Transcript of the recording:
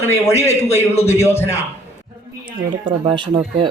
വഴിവെക്കുകയുള്ളൂ ദുര്യോധന. ഇവിടെ പ്രഭാഷണമൊക്കെ.